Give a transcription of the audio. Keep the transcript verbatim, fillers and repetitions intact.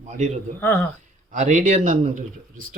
ಮಾಡಿರೋದು. ಹಾಂ ಹಾಂ ಆ ರೇಡಿಯೋ ನಾನು.